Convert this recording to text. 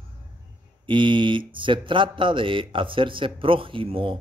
Y se trata de hacerse prójimo.